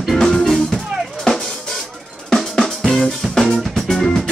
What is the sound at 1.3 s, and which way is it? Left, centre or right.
Drum, centre.